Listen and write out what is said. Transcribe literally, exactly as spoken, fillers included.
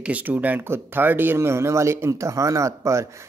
के स्टूडेंट को third year में होने वाले इम्तहानात पर।